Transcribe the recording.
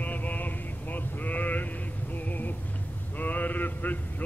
Vampa sento serpeggiare.